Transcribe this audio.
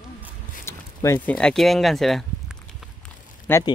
Pues sí, aquí vénganse, vean. Nati.